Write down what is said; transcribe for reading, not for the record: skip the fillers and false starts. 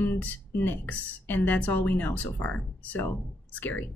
Nyx, and that's all we know so far. So scary.